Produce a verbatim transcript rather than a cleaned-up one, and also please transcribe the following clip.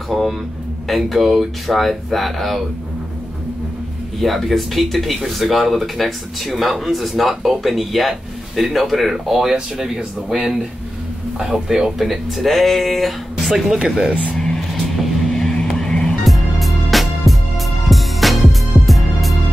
Home and go try that out. Yeah, because Peak to Peak, which is a gondola that connects the two mountains, is not open yet. They didn't open it at all yesterday because of the wind. I hope they open it today. Just like, look at this.